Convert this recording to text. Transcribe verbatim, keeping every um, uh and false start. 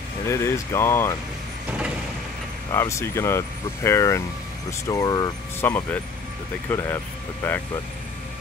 And it is gone. Obviously gonna repair and restore some of it that they could have put back, but.